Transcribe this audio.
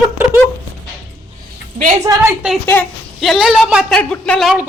ಬೇಜಾರಾಯ್ತೈತೆ, ಎಲ್ಲೆಲ್ಲೋ ಮಾತಾಡ್ಬಿಟ್ನಲ್ಲ ಅವಳು.